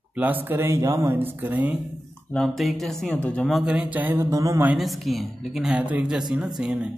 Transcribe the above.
Plus करें या minus करें, अलामतें एक जैसी हों तो जमा करें, चाहे वो दोनों माइनस की हैं लेकिन है तो एक जैसी ना, सेम है।